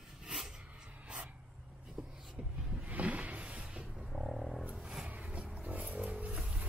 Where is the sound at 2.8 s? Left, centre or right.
Right.